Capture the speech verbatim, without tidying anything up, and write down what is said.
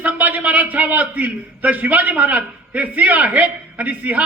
संभाजी महाराज छावा असतील, तर शिवाजी महाराज हे सिंह आहेत आणि सिंहा.